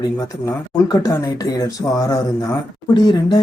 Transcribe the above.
அப்படின்னு பார்த்தோம்னா கொல்கத்தா நைட் ரைடர்ஸும் ஆர்ஆரும் தான். இப்படி.